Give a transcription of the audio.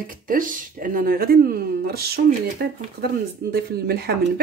نكثرش لأن أنا غادي نرشو من يطيب، نقدر نضيف الملحة من بعد.